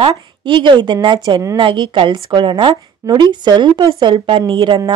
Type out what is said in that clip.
ಈಗ ಇದನ್ನು ಚೆನ್ನಾಗಿ ಕಲಿಸ್ಕೊಳ್ಳೋಣ. ನೋಡಿ, ಸ್ವಲ್ಪ ಸ್ವಲ್ಪ ನೀರನ್ನು.